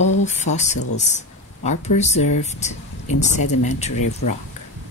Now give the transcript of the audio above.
All fossils are preserved in sedimentary rock.